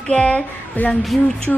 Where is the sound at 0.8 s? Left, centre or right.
Left.